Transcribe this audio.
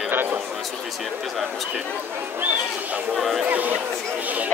Pero no es suficiente, sabemos que necesitamos nuevamente un punto.